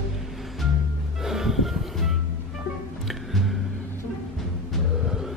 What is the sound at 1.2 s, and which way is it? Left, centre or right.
Music, centre.